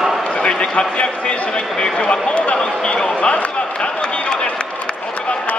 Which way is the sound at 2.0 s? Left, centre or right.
Left.